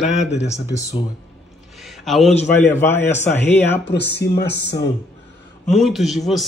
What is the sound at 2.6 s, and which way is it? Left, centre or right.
Speech, centre.